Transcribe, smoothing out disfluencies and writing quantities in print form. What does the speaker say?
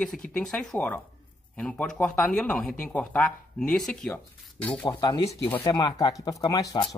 Esse aqui tem que sair fora, ó. A gente não pode cortar nele não, a gente tem que cortar nesse aqui, ó. Eu vou cortar nesse aqui, vou até marcar aqui pra ficar mais fácil, ó.